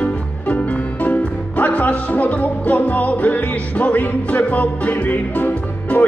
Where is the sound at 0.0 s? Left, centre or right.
Left.